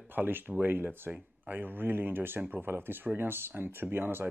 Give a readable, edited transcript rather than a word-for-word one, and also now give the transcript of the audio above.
Polished way, let's say. I really enjoy scent profile of this fragrance, and to be honest, I